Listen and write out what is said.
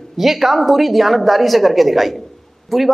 ये काम पूरी दयानतदारी से करके दिखाइए। पूरी।